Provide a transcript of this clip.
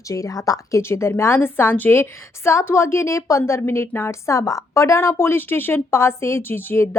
જઈ રહ્યા હતા કે જે દરમિયાન સાંજે 7 વાગ્યે 15 મિનિટના અરસામાં પડાણા પોલીસ સ્ટેશન પાસે જીજે.